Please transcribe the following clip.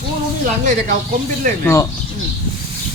โอ้ มีหลังเลยแต่เก่ากลมปิดเลย เนาะ